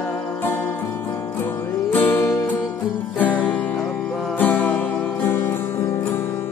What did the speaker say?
(no speech)